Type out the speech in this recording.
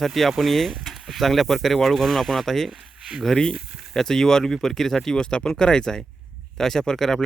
साठी आपण हे चांगल्या प्रकारे वाळू घालून आपण आता हे घरी याचं URB प्रक्रियेसाठी व्यवस्थापन करायचं आहे. तर अशा प्रकारे आपल्या.